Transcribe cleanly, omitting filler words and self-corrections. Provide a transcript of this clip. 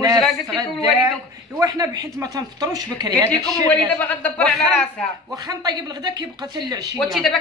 قلت لكم الوالدة. ايوا حنا بحيث ما تنفطروش بكري. قلت لكم الوالدة باغا تدبر على راسها. واخا نطيب الغدا كيبقى حتى العشية. وانت دابا.